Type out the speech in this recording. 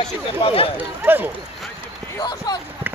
Daj mu.